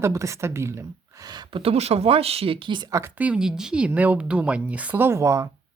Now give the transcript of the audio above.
Треба бути стабільним. Тому що ваші якісь активні дії, необдумані слова,